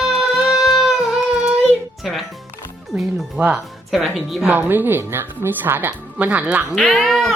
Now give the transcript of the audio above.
ใช่ไหม ไม่รู้ว่า ใช่ไหมพิงกี้พาย มองไม่เห็นอะไม่ชัดอะมันหันหลังอยู่